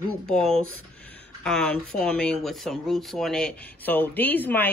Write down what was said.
Root balls forming with some roots on it. So these might